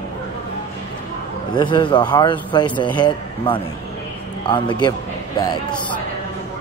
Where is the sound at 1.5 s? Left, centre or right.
Centre.